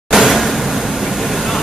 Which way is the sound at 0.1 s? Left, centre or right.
Centre.